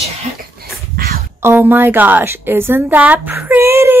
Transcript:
Check this out. Oh my gosh, isn't that pretty?